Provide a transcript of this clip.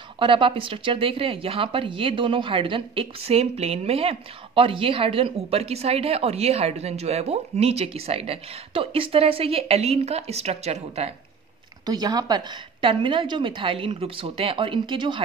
और अब आप स्ट्रक्चर देख रहे हैं, यहाँ पर ये दोनों हाइड्रोजन एक सेम प्लेन में है और ये हाइड्रोजन ऊपर की साइड है और ये हाइड्रोजन जो है वो नीचे की साइड है। तो इस तरह से ये एलीन का स्ट्रक्चर होता है। तो यहाँ पर टर्मिनल जो मिथाइलिन ग्रुप्स होते हैं और इनके जो